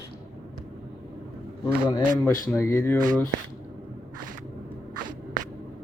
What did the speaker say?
Buradan en başına geliyoruz.